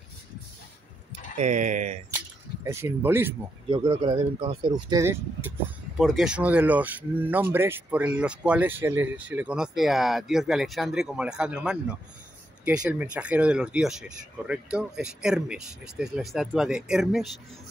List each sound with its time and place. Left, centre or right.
1.4 s speech: right
2.1 s keys jangling: centre
3.6 s speech: right; by 17.3 s centre